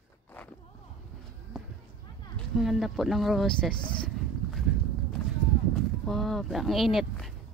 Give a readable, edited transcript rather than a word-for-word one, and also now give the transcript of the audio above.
Ang ganda po ng roses. Wow, ang init.